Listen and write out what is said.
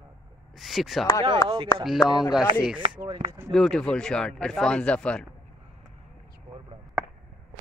Six, long six, beautiful shot Irfan Zafar.